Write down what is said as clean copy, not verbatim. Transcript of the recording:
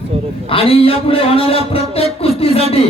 आणि यापुढे होणाऱ्या प्रत्येक कुस्तीसाठी.